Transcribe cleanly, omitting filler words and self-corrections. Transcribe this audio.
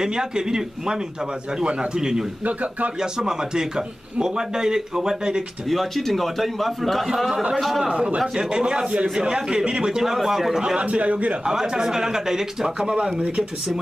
Emyaka 2, mwami Mutabazi ali wano atunyonyole, yasoma amateeka, obwa director. You are cheating our time, Africa. Emyaka 2 bwe ginaggwako, tuyambe abakyasigala nga director. Bakama bange, muleke tusemu.